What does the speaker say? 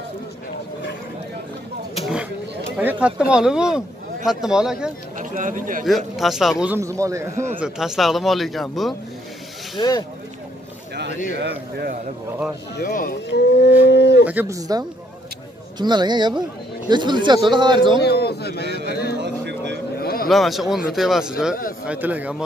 Aka, qatta moli bu? Qatta moli aka? Yo'q, tashlaqni o'zimizni moli ekan. O'zi tashlaqni moli ekan bu. Yo'q. Aka, bu sizdanmi? Kimdan ekan aka bu? Necha pul deyapsiz, xabaringiz yo'qmi? Bular mana shu 10 ni tevasida aytilgan.